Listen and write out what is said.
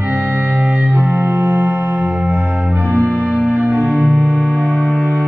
(no speech)